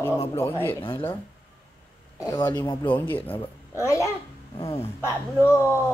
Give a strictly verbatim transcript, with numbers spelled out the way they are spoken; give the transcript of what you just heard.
Lima puluh ringgit lah lah. Kira lima puluh ringgit lah, Pak. Alah. Hmm. Empat puluh.